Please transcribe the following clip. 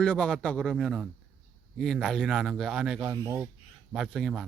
올려박았다 그러면은 이 난리 나는 거야. 아내가 뭐 말썽이 많아.